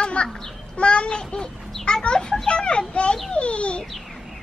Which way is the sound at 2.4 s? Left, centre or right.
Left.